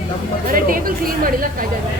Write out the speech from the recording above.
Table clean ಮಾಡಿಲ್ಲ, ಕಾಯ್ತಾ.